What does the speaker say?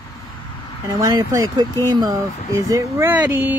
And I wanted to play a quick game of Is It Ready?